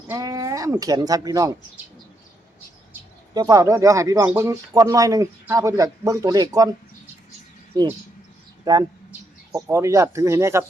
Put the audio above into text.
แหมมันแข็งคักพี่น้อง เจ้าเฝ้าเด้อเดี๋ยวให้พี่น้องเบิ่งก่อนหน่อยหนึงถ้าเพิ่นอยากเบิ่งตัวเลขก่อน นี่ อาจารย์ ขออนุญาตถือให้แน่ครับ